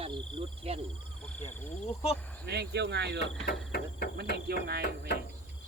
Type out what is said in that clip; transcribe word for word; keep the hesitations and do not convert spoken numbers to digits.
รถแท่น บ่เขียนโอ้ มันแห้งเกี่ยวง่ายเลย มันแห้งเกี่ยวง่ายเว้ย